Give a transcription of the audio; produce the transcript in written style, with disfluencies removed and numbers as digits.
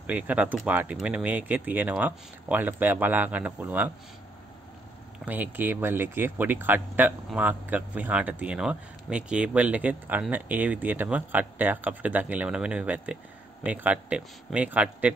ඒක රතු පාටින්. මෙන්න මේකේ තියෙනවා ඔයාලට බලා ගන්න පුළුවන්. මේ කේබල් එකේ පොඩි කට්ට මාක් එකක් මෙහාට තියෙනවා. මේ කේබල් එකෙත් අන්න ඒ විදිහටම කට්ටයක් අපිට දකින්න ලැබෙනවා මෙන්න මේ පැත්තේ. මේ කට්ටේ.